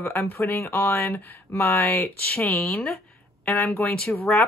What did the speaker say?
I'm putting on my chain and I'm going to wrap